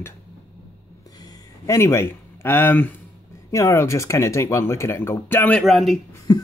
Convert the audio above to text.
Anyway, you know, I'll just kind of take one look at it and go, damn it, Randy!